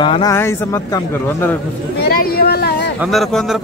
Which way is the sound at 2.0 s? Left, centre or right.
Left.